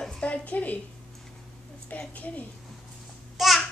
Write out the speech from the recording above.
That's bad kitty. That's bad kitty.